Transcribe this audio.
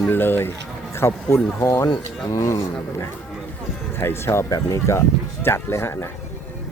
เลยข้าวปุ้นฮ้อน นะ ใครชอบแบบนี้ก็จัดเลยฮะนะ